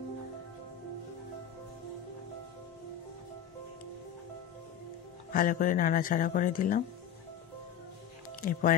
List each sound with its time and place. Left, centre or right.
5.3 s speech: centre
8.4 s speech: centre